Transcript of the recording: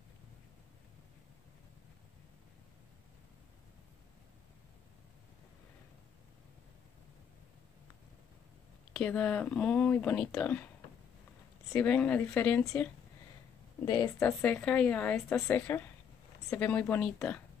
Queda muy bonita. ¿Sí ven la diferencia de esta ceja y a esta ceja? Se ve muy bonita.